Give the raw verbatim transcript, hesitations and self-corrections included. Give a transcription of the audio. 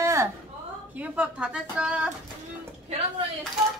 비빔밥 다 됐어. 음, 계란 후라이 했어?